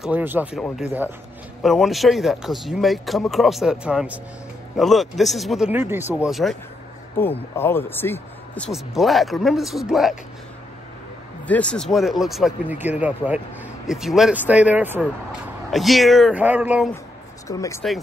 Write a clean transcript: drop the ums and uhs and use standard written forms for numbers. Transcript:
Layers off, you don't want to do that. But I want to show you that because you may come across that at times. Now look, this is what the new diesel was, right? Boom, all of it. See, this was black. Remember, this was black. This is what it looks like when you get it up, right? If you let it stay there for a year, however long, it's going to make stains.